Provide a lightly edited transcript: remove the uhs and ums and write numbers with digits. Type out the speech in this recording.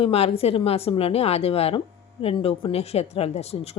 ఈ మార్గశిర మాసంలోని ఆదివారం 2 పుణ్యక్షేత్రాలు దర్శించుకున్నాం.